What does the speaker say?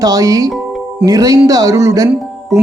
தாயே, நிறைந்த அருளுடன்.